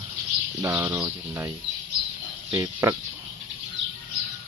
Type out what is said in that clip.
ដើររកចំណីពេលព្រឹក។